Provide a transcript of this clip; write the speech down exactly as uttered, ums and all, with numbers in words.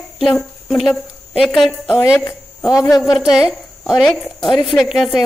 मतलब मतलब एक एक ऑब्जर्व करता है और एक रिफ्लेक्ट करता है।